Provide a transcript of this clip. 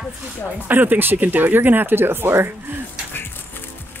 Let's keep going. I don't think she can do it. You're going to have to do it for her.